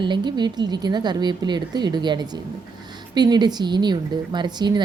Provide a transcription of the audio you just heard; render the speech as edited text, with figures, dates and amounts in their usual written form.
അല്ലെങ്കിൽ വീട്ടിലിരിക്കുന്ന കറിവേപ്പില എടുത്ത് ഇടുകയാണ് ചെയ്യുന്നത്. പിന്നീട് ചീനിയുണ്ട്, മരച്ചീനി.